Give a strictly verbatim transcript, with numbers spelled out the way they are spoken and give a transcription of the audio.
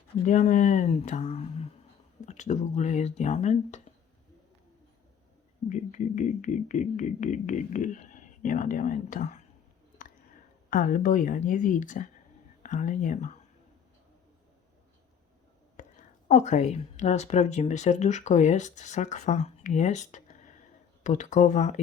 Diamenta. A czy to w ogóle jest diament? Nie ma diamenta. Albo ja nie widzę, ale nie ma. Ok, zaraz sprawdzimy. Serduszko jest, sakwa jest, podkowa.